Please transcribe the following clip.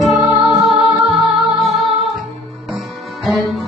En.